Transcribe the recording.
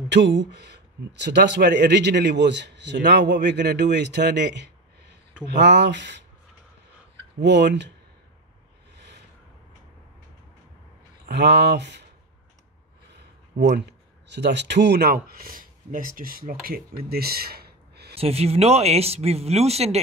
2. So that's where it originally was. So now what we're going to do is turn it half, one, half, one. So that's 2 now. Let's just lock it with this. So if you've noticed, we've loosened it.